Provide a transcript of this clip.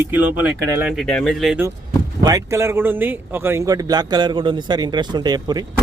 Dicky లోపల ఎక్కడ ఎలాంటి డ్యామేజ్ లేదు. వైట్ కలర్ కూడా ఉంది, ఇంకోటి బ్లాక్ కలర్ కూడా ఉంది సార్. ఇంట్రెస్ట్ ఉంటే చెప్పుర్రి.